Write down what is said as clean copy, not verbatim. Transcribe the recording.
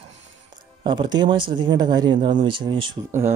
പ്രത്യേകമായി ശ്രദ്ധിക്കേണ്ട കാര്യം എന്താണെന്ന് വെച്ച് കഴിഞ്ഞാൽ,